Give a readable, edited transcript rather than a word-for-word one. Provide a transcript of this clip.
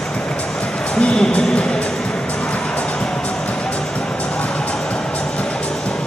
Fine.